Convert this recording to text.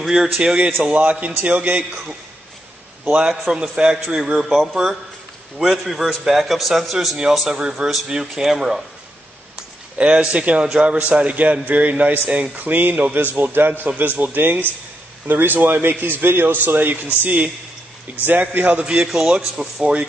Rear tailgate, it's a locking tailgate, black from the factory rear bumper with reverse backup sensors, and you also have a reverse view camera. As taken on the driver's side, again, very nice and clean, no visible dents, no visible dings. And the reason why I make these videos so that you can see exactly how the vehicle looks before you